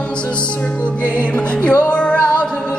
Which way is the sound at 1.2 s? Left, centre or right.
Left.